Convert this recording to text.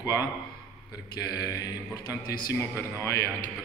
Qua perché è importantissimo per noi e anche per